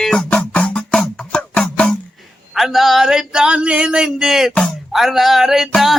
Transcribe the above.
அன்னாரை தான் நினைந்து, அன்னாரை தான்.